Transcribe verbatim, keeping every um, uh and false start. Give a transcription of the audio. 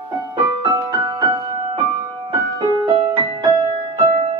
(no speech)